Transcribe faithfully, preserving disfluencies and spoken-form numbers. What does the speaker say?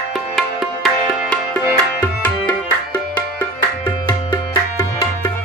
(no speech)